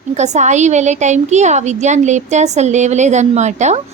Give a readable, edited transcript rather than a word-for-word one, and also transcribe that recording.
ఇంకా సాయి వెళ్ళే టైంకి ఆ విద్యాన్ని లేపితే అసలు లేవలేదన్నమాట.